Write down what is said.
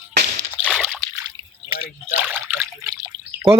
কত?